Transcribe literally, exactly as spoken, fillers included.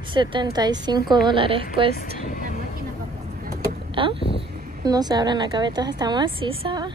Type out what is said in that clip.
setenta y cinco dólares cuesta. La máquina para ¿Ah? No se abren las gavetas, está maciza.